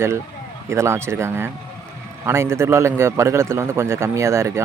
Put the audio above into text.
இதெல்லாம் வச்சுருக்காங்க. ஆனால் இந்த திருவிழாவில் இங்கே படுகளத்தில் வந்து கொஞ்சம் கம்மியாக தான் இருக்குது.